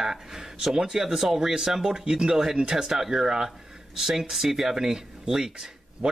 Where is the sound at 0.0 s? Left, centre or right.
Centre.